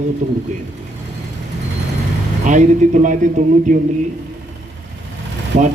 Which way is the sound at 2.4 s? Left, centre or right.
Right.